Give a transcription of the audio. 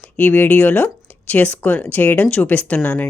ఈ వీడియోలో చేయడం చూపిస్తున్నానండి.